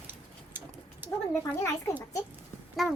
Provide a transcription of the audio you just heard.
너 근데 바닐라 아이스크림 같지? 나만.